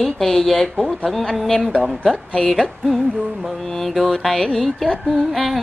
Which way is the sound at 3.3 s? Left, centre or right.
Centre.